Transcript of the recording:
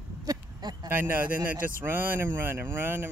I know, then they'll just run and run and run and